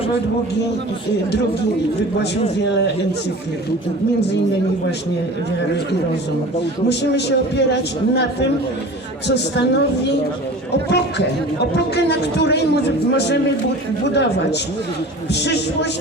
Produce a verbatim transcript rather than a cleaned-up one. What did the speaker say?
Paweł drugi, drugi wygłosił wiele encyklik, między innymi właśnie Wiarę i Rozum. Musimy się opierać na tym, co stanowi opokę, opokę, na której możemy budować przyszłość.